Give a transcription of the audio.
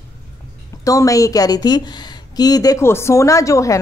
तो मैं ये कह रही थी कि देखो सोना जो है।